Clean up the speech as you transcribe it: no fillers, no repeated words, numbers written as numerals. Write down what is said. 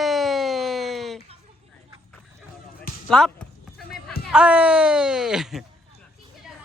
ย รับ เอ้ย